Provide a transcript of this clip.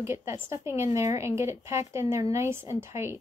Get that stuffing in there and get it packed in there nice and tight.